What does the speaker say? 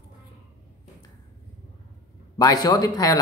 Bài số tiếp theo.